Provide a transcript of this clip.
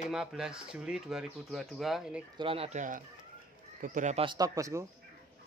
15 Juli 2022. Ini kebetulan ada beberapa stok bosku.